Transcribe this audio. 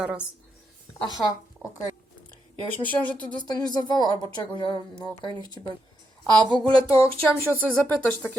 Zaraz. Aha, okej. Ja już myślałem, że ty dostaniesz zawału albo czegoś, ale no okej, niech ci będzie. A w ogóle to chciałem się o coś zapytać, takie.